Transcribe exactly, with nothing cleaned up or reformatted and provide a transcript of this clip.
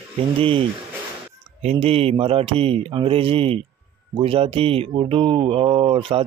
हिंदी हिंदी, मराठी, अंग्रेजी, गुजराती, उर्दू और साथ।